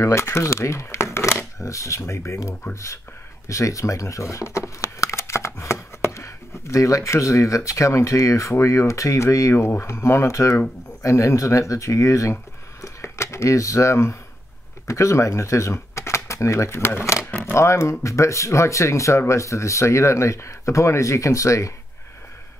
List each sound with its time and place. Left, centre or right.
0.0 s speech: left
12.8 s a sound: left
14.9 s speech: left